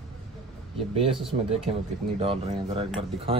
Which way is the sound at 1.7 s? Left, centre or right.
Centre.